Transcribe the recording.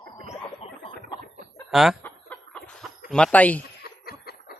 Ha? Matay.